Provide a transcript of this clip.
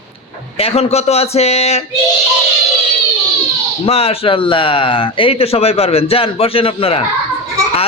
এখন কত আছে? মাশাআল্লাহ, এই তো সবাই পারবেন। যান বসেন আপনারা।